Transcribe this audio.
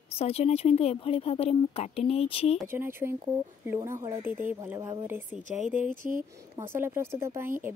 ସଜନା ଛୁଇଁକୁ ଏଭଳି ଭାବରେ ମୁଁ କାଟି ନେଇଛି। ସଜନା ଛୁଇଁକୁ ଲୁଣ ହଳଦୀ ଦେଇ ଭଲ ଭାବରେ ସିଝାଇ ଦେଇଛି। ମସଲା ପ୍ରସ୍ତୁତ ପାଇଁ।